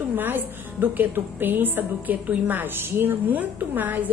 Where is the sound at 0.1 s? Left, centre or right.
Right.